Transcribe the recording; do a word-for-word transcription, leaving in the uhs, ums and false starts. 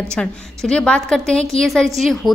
लक्षण। चलिए बात करते हैं कि ये सारी चीज़ें।